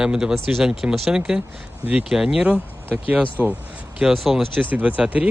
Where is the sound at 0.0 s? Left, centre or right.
Centre.